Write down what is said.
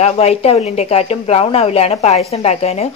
White അവലിന്റെ കാട്ടും brown അവലാണ് പായസം ഉണ്ടാക്കാൻ.